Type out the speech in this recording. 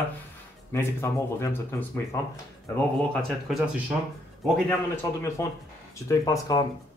Nezi për ta mo vëllem se të në s'mu i tham, edhe o vëllo ka qetë këgja si shumë. Okej, djem, unë e qa du me thonë, që të i pas ka.